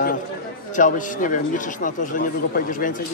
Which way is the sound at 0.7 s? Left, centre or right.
Left.